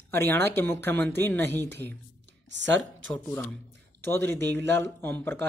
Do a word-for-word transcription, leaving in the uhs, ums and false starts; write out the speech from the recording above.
हरियाणा के मुख्यमंत्री नहीं थे? सर छोटू राम, चौधरी देवीलाल, ओम प्रकाश।